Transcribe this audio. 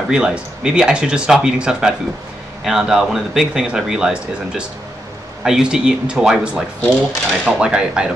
I realized maybe I should just stop eating such bad food. And one of the big things I realized is I used to eat until I was like full, and I felt like I had a